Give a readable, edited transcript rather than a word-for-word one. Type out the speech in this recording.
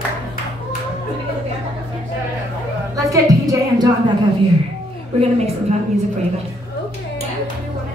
Let's get PJ and Don back up here. We're gonna make some fun music for you guys. Okay.